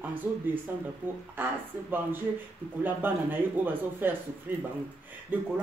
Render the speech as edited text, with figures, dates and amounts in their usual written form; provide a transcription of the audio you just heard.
Azodescendre mpo ase venger likolo ya bana na ye oyo bazofaire souffrir bango likolo.